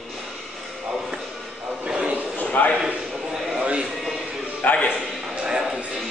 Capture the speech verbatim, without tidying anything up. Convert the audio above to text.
Trzymaj. Oj. Tak jest. A jakim?